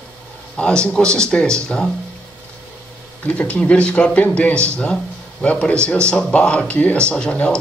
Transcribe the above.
as inconsistências, né? Clica aqui em verificar pendências, né? Vai aparecer essa barra aqui, essa janela.